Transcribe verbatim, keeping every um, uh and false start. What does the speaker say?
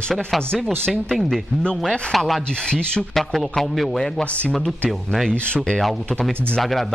É fazer você entender, não é falar difícil para colocar o meu ego acima do teu, né? Isso é algo totalmente desagradável.